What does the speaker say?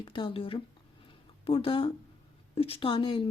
Alıyorum. Burada 3 tane ilmek.